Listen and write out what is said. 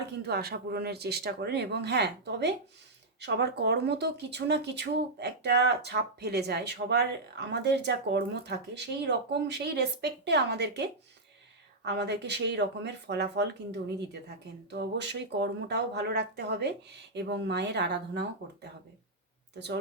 কিন্তু আশা পূরণের চেষ্টা করেন। এবং হ্যাঁ, তবে সবার কর্ম তো কিছু না কিছু একটা ছাপ ফেলে যায়। সবার আমাদের যা কর্ম থাকে সেই রকম, সেই রেসপেক্টে আমাদেরকে সেই রকমের ফলাফল কিন্তু উনি দিতে থাকেন। তো অবশ্যই কর্মটাও ভালো রাখতে হবে এবং মায়ের আরাধনাও করতে হবে। তো চলো।